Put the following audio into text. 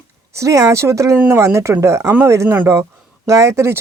ശ്രീ ആശുപത്രിയിൽ നിന്ന് വന്നിട്ടുണ്ട്. അമ്മ വരുന്നുണ്ടോ? ഗായത്രി.